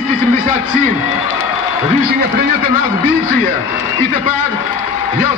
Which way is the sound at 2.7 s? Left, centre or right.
Left.